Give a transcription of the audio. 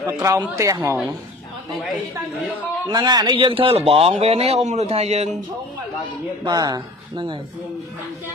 មកក្រោមផ្ទះហ្មងហ្នឹងហើយ។ អានេះយើងធ្វើលបងវានេះអ៊ំ ដូចថាយើង បាទ ហ្នឹងហើយ។